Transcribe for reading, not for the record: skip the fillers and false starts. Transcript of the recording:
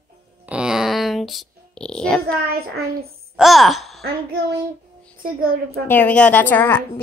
And yep. So guys, I'm going to go to Brooklyn. There we go. That's our.